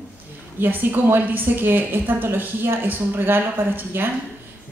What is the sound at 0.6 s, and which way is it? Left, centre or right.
A woman's voice, right.